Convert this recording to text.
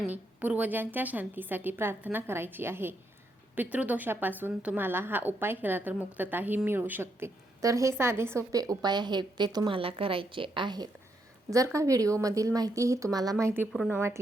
आणि पूर्वजांच्या शांतीसाठी प्रार्थना करायची आहे. पितृदोषापासून तुम्हाला हा उपाय केला तर मुक्तताही मिळू शकते. तर हे साधे सोपे उपाय आहेत, ते तुम्हाला करायचे आहेत. जर का व्हिडिओमधील माहिती ही तुम्हाला माहितीपूर्ण वाटली.